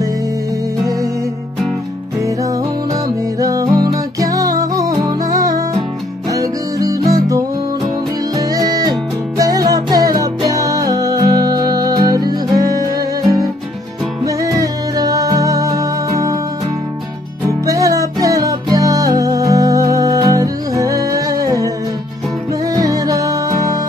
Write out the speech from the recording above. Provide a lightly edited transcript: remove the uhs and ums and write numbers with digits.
तेरा होना मेरा होना क्या होना, अगर न दोनों मिले तो पहला पहला प्यार है मेरा, तू पहला पहला प्यार है मेरा।